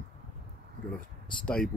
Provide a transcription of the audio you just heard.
We've got a stable.